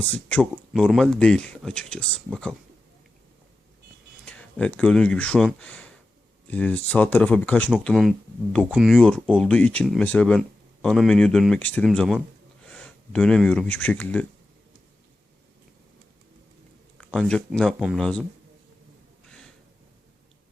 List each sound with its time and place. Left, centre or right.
0.0 s speech: centre
4.3 s speech: centre
17.0 s speech: centre